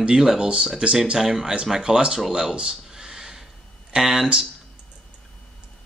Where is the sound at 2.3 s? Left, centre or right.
Right.